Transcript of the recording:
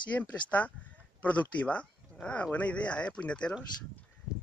Siempre está productiva. Ah, buena idea, ¿eh, puñeteros?